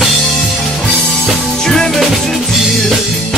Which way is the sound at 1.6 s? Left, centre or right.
Centre.